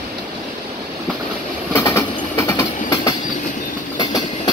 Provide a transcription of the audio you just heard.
(no speech)